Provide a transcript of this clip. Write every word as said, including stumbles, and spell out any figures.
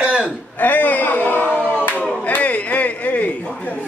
Hey! Hey, hey, hey.